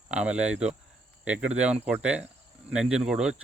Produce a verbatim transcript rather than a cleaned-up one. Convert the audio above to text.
ಆಮೇಲೆ ಇದು ಹೆಗ್ಗಡದೇವನಕೋಟೆ, ನಂಜನಗೂಡು.